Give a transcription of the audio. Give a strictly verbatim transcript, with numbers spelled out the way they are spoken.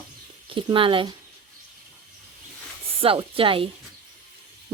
คิดมาเลย เศร้าใจ